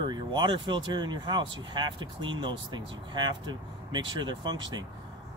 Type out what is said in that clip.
Your water filter in your house, you have to clean those things. You have to make sure they're functioning.